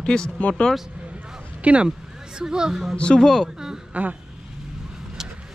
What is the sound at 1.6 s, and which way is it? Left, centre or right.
Speech, right.